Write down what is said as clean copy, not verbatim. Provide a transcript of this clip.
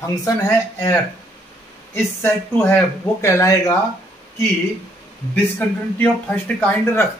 Function है f is said to have, वो कहलाएगा कि discontinuity of first kind रख।